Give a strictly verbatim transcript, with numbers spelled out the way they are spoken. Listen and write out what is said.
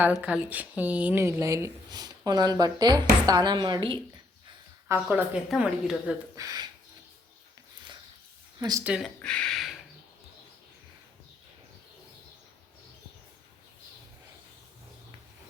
ಖಾಲಿ ಖಾಲಿ, ಏನೂ ಇಲ್ಲ ಇಲ್ಲಿ. ಒಂದೊಂದು ಬಟ್ಟೆ ಸ್ನಾನ ಮಾಡಿ ಹಾಕೊಳ್ಳೋಕ್ಕೆ ಅಂತ ಮಡಗಿರೋದು ಅದು ಅಷ್ಟೇ.